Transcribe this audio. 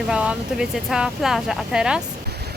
No to wiecie, cała plaża, a teraz?